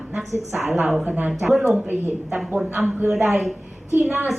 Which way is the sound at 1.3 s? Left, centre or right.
Centre.